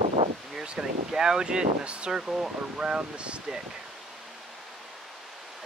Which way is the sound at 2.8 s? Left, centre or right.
Right.